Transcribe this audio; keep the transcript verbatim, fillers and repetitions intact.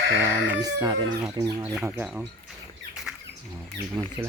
Kaya na-miss natin ang ating mga alaga, oh. Okay naman sila.